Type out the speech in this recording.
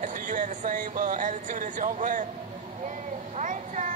Do you have the same attitude that your uncle had? Yeah, I ain't trying.